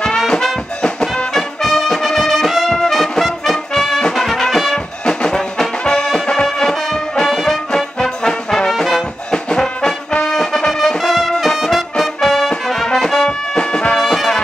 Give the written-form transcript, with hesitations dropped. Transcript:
(no speech)